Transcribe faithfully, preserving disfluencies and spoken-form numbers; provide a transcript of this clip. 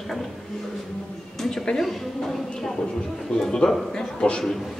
Ну что, пойдем? Хочешь? Куда? Туда? Пошли.